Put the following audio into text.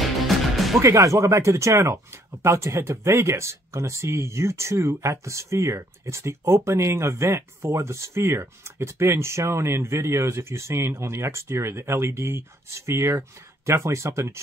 Okay, guys, welcome back to the channel. About to head to Vegas. Gonna see U2 at the Sphere. It's the opening event for the Sphere. It's been shown in videos if you've seen on the exterior, the LED Sphere. Definitely something to